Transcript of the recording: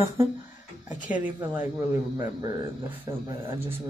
I can't even like really remember the film, but I just